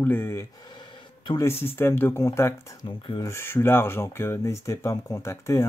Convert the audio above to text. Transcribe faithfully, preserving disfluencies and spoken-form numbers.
Les, tous les systèmes de contact. Donc euh, je suis large, donc euh, n'hésitez pas à me contacter, hein.